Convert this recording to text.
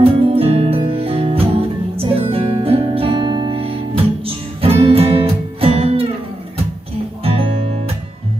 편의점 맥주와 함께.